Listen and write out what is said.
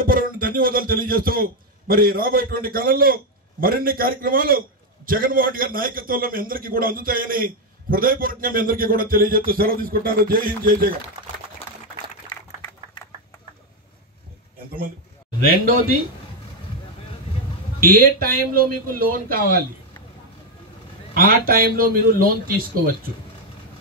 ధన్యవాదాలు తెలియజేస్తూ మరి రాబోయేటువంటి కాలంలో మరిన్ని కార్యక్రమాలు జగన్మోహన్ గారి నాయకత్వంలో మీ అందరికీ కూడా అందుతాయని హృదయపూర్వకంగా మీ అందరికీ కూడా తెలియజేస్తూ సెలవు తీసుకుంటున్నాను. జై హింద్, జై జగన్. ఎంతమంది? రెండోది, ఏ టైంలో మీకు లోన్ కావాలి ఆ టైంలో మీరు లోన్ తీసుకోవచ్చు.